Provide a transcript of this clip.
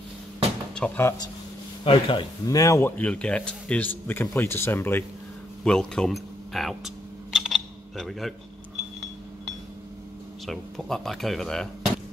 Top hat. Okay, now what you'll get is the complete assembly will come out. There we go. So we'll put that back over there.